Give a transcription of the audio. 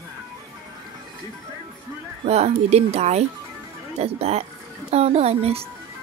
Well, we didn't die. That's bad. Oh no, I missed.